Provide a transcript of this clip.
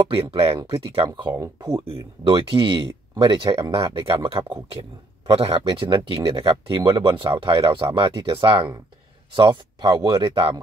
เปลี่ยนแปลงพฤติกรรมของผู้อื่น โดยที่ไม่ได้ใช้อำนาจในการบังคับขู่เข็น เพราะถ้าหากเป็นเช่นนั้นจริงเนี่ยนะครับทีมวอลเลย์บอลสาวไทยเราสามารถที่จะสร้าง ซอฟต์พาวเวอร์ได้ตาม